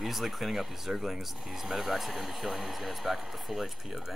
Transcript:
Easily cleaning up these Zerglings. These medevacs are going to be healing these units back up to full HP.